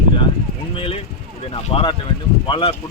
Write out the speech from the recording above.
உண்மையிலே இதை நான் பாராட்ட வேண்டும். பல.